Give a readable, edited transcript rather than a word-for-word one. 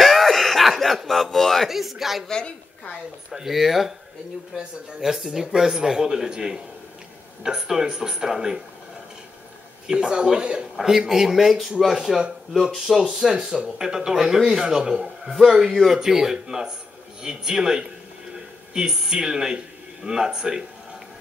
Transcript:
That's my boy. This guy very kind. Yeah. The new president. That's the new president. Свобода людей, достоинство страны и He's a покой lawyer. He makes Russia look so sensible and reasonable, very European. Делает нас единой и сильной нацией.